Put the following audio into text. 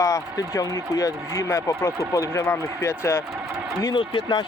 W tym ciągniku jest w zimę, po prostu podgrzewamy świecę. Minus 15.